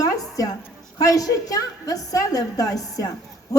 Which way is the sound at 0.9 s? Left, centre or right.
Left.